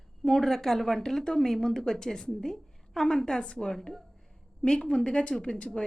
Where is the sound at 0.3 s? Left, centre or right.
Centre.